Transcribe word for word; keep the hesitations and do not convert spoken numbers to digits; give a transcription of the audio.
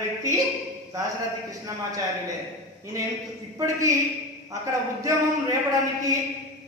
వ్యక్తి దాశరథి కృష్ణమాచార్యులే. ఈయన ఇప్పటికీ అక్కడ ఉద్యమం రేపడానికి.